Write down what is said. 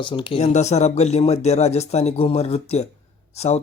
यंदा सराफ गल्लीमध्ये राजस्थानी घुमर नृत्य, साऊथ.